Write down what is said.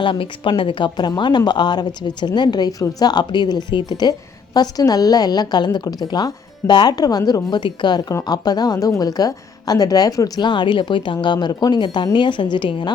நல்லா மிக்ஸ் பண்ணதுக்கப்புறமா நம்ம ஆற வச்சு வச்சுருந்த ட்ரை ஃப்ரூட்ஸை அப்படியே இதில் சேர்த்துட்டு ஃபஸ்ட்டு நல்லா எல்லாம் கலந்து கொடுத்துக்கலாம். பேட்ரு வந்து ரொம்ப திக்காக இருக்கணும். அப்போ தான் வந்து உங்களுக்கு அந்த ட்ரை ஃப்ரூட்ஸ்லாம் அடியில் போய் தங்காமல் இருக்கும். நீங்கள் தண்ணியாக செஞ்சிட்டிங்கன்னா.